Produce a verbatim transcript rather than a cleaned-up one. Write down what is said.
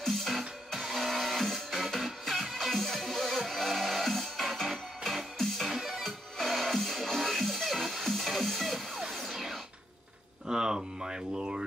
Oh my lord.